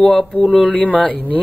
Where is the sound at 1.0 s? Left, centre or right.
Left.